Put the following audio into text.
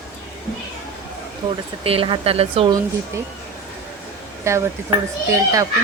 थोडंसं तेल हाताला चोळून घेते, त्यावरती थोडंसं तेल टाकून.